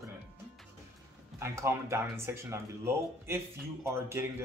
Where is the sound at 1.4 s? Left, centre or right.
Centre.